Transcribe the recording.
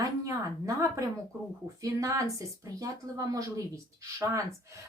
Знання, напрямок руху, фінанси, сприятлива можливість, шанс.